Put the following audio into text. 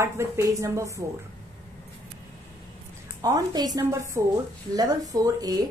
Start with page number 4. On page number 4, level 4A,